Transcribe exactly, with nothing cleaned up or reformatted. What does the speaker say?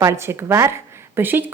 Пальчик вверх, пишіть.